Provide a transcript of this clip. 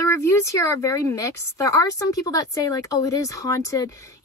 The reviews here are very mixed. There are some people that say like, oh, it is haunted.